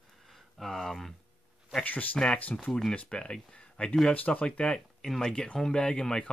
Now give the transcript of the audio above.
Extra snacks and food in this bag. I do have stuff like that in my get home bag in my car.